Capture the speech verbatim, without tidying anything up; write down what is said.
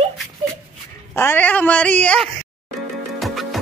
अरे हमारी है।